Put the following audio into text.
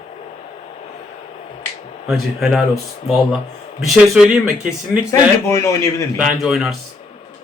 Hacı helal olsun. Valla. Bir şey söyleyeyim mi? Kesinlikle. Sence bu oyunu oynayabilir miyim? Bence oynarsın.